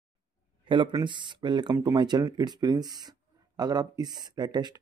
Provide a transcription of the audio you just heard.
Hello friends, welcome to my channel it's Prince. अगर आप इस लेटेस्ट